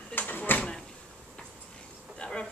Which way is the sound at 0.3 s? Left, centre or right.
Left.